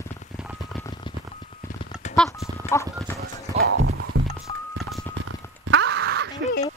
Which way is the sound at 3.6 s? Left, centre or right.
Right.